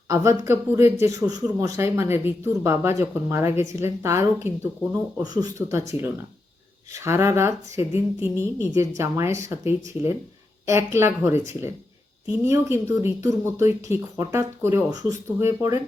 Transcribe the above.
আওয়াধ কাপুরের যে শ্বশুর মশাই মানে ঋতুর বাবা যখন মারা গেছিলেন, তারও কিন্তু কোনো অসুস্থতা ছিল না। সারা রাত সেদিন তিনি নিজের জামাইয়ের সাথেই ছিলেন, একলা ঘরে ছিলেন। তিনিও কিন্তু ঋতুর মতোই ঠিক হঠাৎ করে অসুস্থ হয়ে পড়েন।